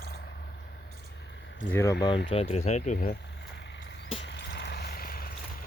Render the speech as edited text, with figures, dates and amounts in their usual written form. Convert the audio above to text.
05234 છાંટ્યું છે.